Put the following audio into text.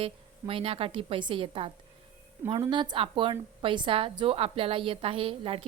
महिन्याकाठी पैसे येतात. म्हणूनच आपण पैसा जो आपल्याला येत आहे लाडकी.